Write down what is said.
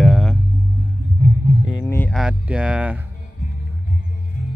Ya. Ini ada.